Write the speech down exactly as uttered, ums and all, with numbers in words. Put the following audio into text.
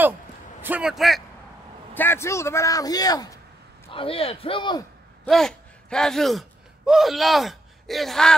Triple Threat Tattoos, but I'm here. I'm here, Triple Threat Tattoo. Oh, Lord, it's hot.